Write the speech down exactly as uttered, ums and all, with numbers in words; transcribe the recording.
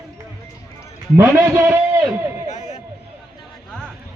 મને જ્યારે.